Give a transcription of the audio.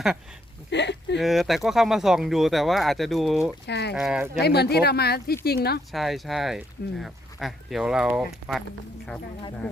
เออแต่ก็เข้ามาส่องอยู่แต่ว่าอาจจะดู ใช่ ยัง ไม่เหมือนที่ ครบ เรามาที่จริงเนาะ ใช่ใช่ อืม นะครับอ่ะเดี๋ยวเราไปครับ ไหว้